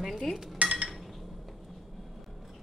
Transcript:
Mendy.